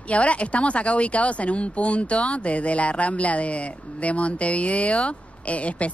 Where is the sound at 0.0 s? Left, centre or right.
Left.